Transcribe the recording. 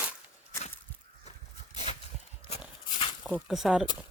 കൊക്ക് സാറ്.